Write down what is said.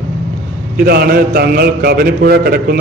ഇതാണ് തങ്ങൾ കബനിപ്പുഴ കടക്കുന്ന.